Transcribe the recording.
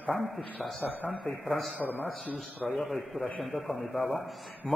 W tamtych czasach, tamtej transformacji ustrojowej, która się dokonywała,